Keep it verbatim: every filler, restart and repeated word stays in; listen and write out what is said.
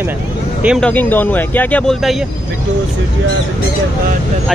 है, टेम टॉकिंग दोनों है। क्या क्या बोलता है ये? मिट्टू, सीटिया, बिल्ली के।